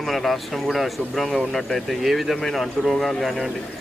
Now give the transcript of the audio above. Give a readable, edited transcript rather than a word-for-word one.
మన రాష్ట్రం కూడా శుభ్రంగా ఉన్నట్టయితే ఏ విధమైన అంటురోగాలు కానివ్వండి.